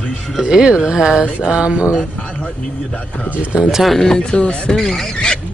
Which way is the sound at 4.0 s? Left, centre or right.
Centre.